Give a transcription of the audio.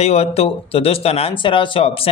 થયું હતું? તો દોસ્તો, આન્સર આવશે ઓપ્શન